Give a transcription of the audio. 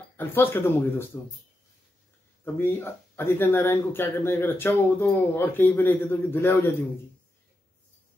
अल्फाज खत्म हो गए दोस्तों। तभी आदित्य नारायण को क्या करना है, अगर अच्छा हो तो और कहीं पे नहीं थे तो धुलाई हो जाती उनकी।